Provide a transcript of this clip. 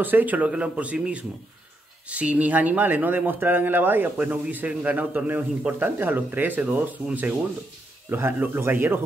Los hechos lo que hablan por sí mismos. Si mis animales no demostraran en la valla, pues no hubiesen ganado torneos importantes a los 13, 2, 1 segundo. Los galleros.